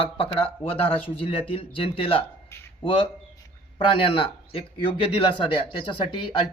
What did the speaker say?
वाघ पकडा व धाराशिव जिल्ह्यातील जनतेला व प्राण्यांना एक योग्य दिलासा द्या. त्याच्यासाठी.